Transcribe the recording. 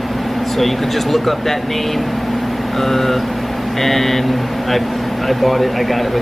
So you could just look up that name, and I bought it. I got it with.